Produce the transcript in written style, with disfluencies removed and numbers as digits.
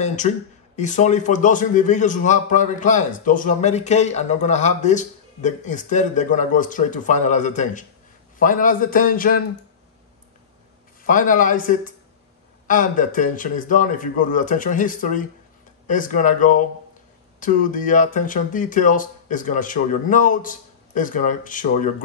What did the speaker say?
Entry is only for those individuals who have private clients. Those who have Medicaid are not going to have this. Instead, they're going to go straight to finalize detention. Finalize detention, finalize it, and the detention is done. If you go to the detention history, it's going to go to the attention details. It's going to show your notes. It's going to show your